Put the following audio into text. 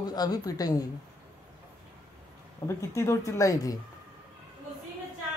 अभी पीटेंगी। अभी कितनी देर चिल्लाई थी?